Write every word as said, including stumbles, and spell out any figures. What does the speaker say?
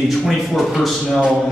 Twenty-four personnel.